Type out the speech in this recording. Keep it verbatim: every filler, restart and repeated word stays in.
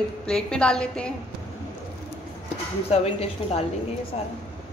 Plate में डाल लेते हैं, हम सर्विंग डिश में डाल लेंगे ये सारा।